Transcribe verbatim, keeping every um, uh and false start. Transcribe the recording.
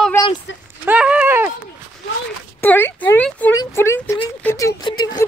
Around. Ah!